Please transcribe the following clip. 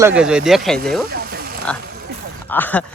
અલગ જ હોય, દેખાઈ જાય હો.